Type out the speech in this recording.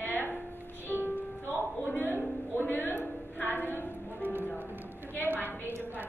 F, G. 또 온음, 온음, 반음, 온음이죠. 그게 major 5.